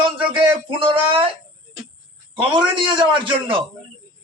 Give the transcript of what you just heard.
গণতন্ত্রকে পুনরায় কবরে নিয়ে যাওয়ার জন্য।